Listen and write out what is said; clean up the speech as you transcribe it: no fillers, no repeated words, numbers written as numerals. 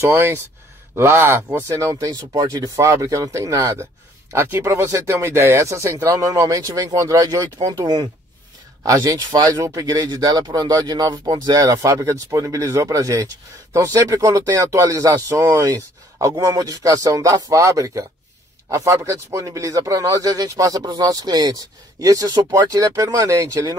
Lá você não tem suporte de fábrica, não tem nada. Aqui, para você ter uma ideia, essa central normalmente vem com Android 8.1. A gente faz o upgrade dela para o Android 9.0, a fábrica disponibilizou para gente. Então sempre quando tem atualizações, alguma modificação da fábrica, a fábrica disponibiliza para nós e a gente passa para os nossos clientes. E esse suporte ele é permanente, ele não